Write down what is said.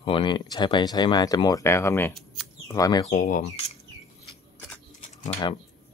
โหนี่ใช้ไปใช้มาจะหมดแล้วครับเนี่ย100 ไมโครผม นะครับ